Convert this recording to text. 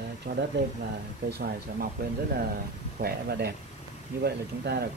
Cho đất lên và cây xoài sẽ mọc lên rất là khỏe và đẹp. Như vậy là chúng ta đã.